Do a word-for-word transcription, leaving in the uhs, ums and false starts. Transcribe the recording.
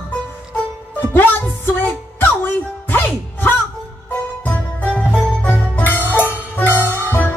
万岁，各位退下。